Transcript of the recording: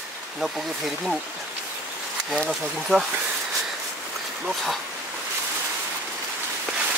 नपुगे फेरि पनि ल्याउन सकिन्छ। चिप्लो छ।